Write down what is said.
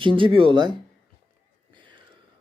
İkinci bir olay.